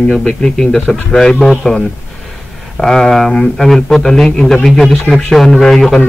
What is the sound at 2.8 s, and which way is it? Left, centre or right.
A man's voice, centre.